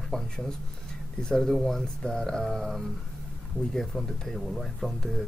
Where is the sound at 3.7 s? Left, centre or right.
Centre.